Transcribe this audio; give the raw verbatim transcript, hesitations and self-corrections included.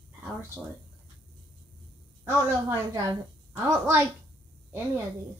Power Slick. I don't know if I can drive it. I don't like any of these.